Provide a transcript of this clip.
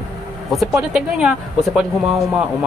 Você pode até ganhar, você pode arrumar uma